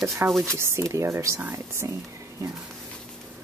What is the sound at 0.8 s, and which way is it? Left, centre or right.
Speech, right.